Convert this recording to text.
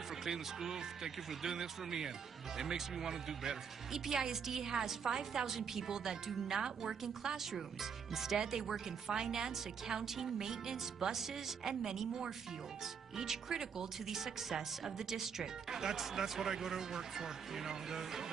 For cleaning the school, thank you for doing this for me, and it makes me want to do better. EPISD has 5,000 people that do not work in classrooms. Instead, they work in finance, accounting, maintenance, buses, and many more fields, each critical to the success of the district. That's what I go to work for, you know, the